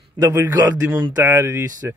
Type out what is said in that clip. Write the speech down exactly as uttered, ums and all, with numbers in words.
Dopo il gol di Muntari disse: